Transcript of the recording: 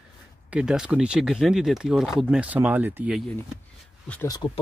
कि डस्ट को नीचे गिरने नहीं देती और ख़ुद में समा लेती है, यानी उस डस्ट को।